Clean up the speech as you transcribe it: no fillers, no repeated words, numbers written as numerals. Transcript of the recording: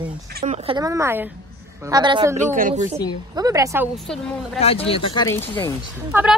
Cadê a Mano Maia? Abraçando o urso. Vamos abraçar o urso, todo mundo. Abraça. Tadinha, tá carente, gente. Abraça.